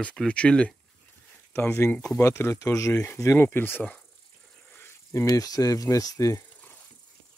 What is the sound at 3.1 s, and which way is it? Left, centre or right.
Speech, left.